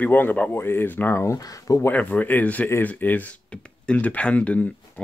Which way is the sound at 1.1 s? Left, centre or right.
Left.